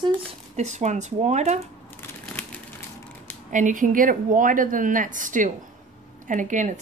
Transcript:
This one's wider, and you can get it wider than that still. And again, it's